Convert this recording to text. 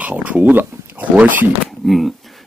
好厨子，活细。